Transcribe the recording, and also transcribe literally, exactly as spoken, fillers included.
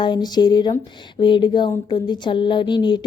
ఆయన శరీరం వేడిగా ఉంటుంది. చల్లని నీటి.